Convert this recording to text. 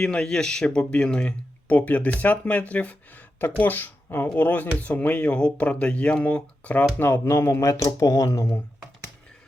Є ще бобіни по 50 метрів. Також у розницю ми його продаємо кратно 1 метру погонному.